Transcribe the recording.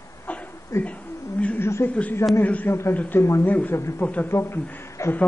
Et je sais que si jamais je suis en train de témoigner ou faire du porte-à-porte, ou je parle